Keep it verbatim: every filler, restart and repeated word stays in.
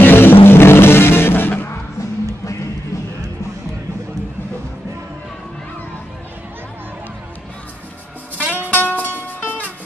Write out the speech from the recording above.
(no speech)